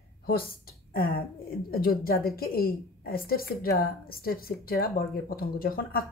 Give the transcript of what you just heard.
host, যাদেরকে এই স্টেপসিপ্টেরা বর্গের পতঙ্গ যখন